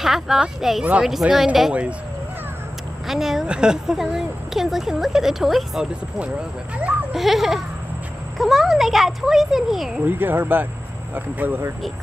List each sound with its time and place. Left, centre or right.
0.0 s speech: centre
1.7 s speech: right
3.1 s a woman's voice: centre
7.1 s speech: centre
10.0 s speech: right